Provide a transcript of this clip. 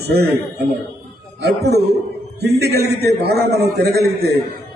అన్నాడు. అప్పుడు తిండి కలిగితే, బాగా మనం తినగలిగితే.